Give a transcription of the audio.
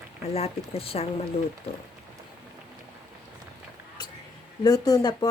Malapit na siyang maluto. Luto na po.